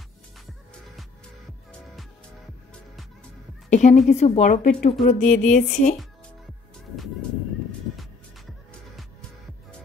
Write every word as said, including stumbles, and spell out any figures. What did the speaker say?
এখানে কিছু বরফের টুকরো দিয়ে দিয়েছি।